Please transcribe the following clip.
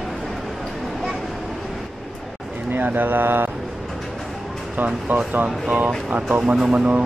Ini adalah contoh-contoh atau menu-menu.